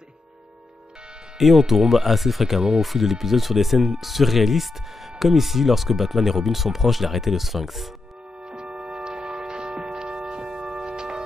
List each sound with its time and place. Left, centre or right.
1.4 s speech: centre
8.5 s music: right